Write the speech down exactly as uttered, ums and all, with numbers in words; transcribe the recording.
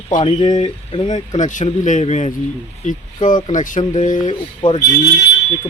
پانی دے ایہناں نے کنکشن وی لئے ہوئے آ جی۔ اک کنکشن دے اپر جی اک۔